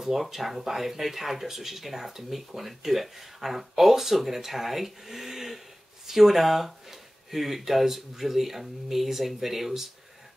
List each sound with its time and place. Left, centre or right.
0.1 s speech: centre